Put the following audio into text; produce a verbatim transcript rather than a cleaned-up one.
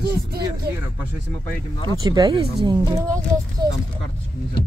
Есть деньги. Лера, Лера, потому что если мы поедем на У тебя есть деньги? У меня есть, есть. Там карточки нельзя.